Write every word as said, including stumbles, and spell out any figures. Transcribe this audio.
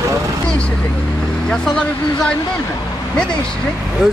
Değişecek. Yasalar hepimiz aynı değil mi? Ne değişecek?